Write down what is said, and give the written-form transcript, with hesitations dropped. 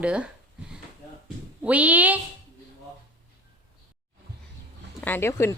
เด้อ วี เดี๋ยวขึ้น